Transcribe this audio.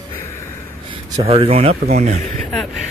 Is it harder going up or going down? Up.